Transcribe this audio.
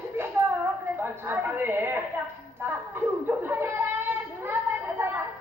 이거 그래. 빨리 씻어 빨리. 야, 나 아유, 좀. 누나 봐 누나.